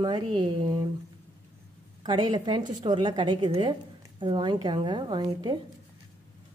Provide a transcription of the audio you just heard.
மாதிரி கடையில் ஃபேன்சி ஸ்டோரில் கிடைக்குது, அது வாங்கிக்காங்க. வாங்கிட்டு.